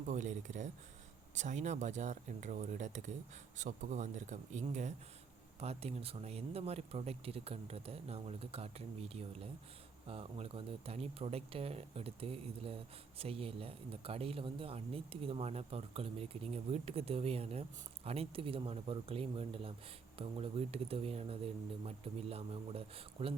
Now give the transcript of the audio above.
கோவில் இருக்கிற சைனா பஜார் என்ற ஒரு இடத்துக்கு ஷொப்புக்கு வந்திருக்கோம். இங்கே பார்த்தீங்கன்னு சொன்னால் எந்த மாதிரி ப்ராடக்ட் இருக்குன்றதை நான் உங்களுக்கு காட்டுறேன் வீடியோவில். உங்களுக்கு வந்து தனி ப்ராடக்டை எடுத்து இதில் செய்யலை. இந்த கடையில் வந்து அனைத்து விதமான பொருட்களும் இருக்குது. நீங்கள் வீட்டுக்கு தேவையான அனைத்து விதமான பொருட்களையும் வேண்டலாம். இப்போ உங்களை வீட்டுக்கு தேவையானது மட்டும் இல்லாமல் உங்களோட குழந்தை.